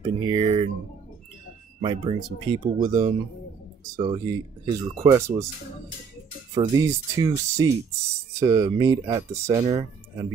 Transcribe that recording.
In here and might bring some people with him. So his request was for these two seats to meet at the center and be.